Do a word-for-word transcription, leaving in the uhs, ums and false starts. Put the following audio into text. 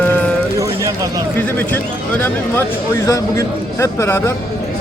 Bizim için önemli bir maç. O yüzden bugün hep beraber.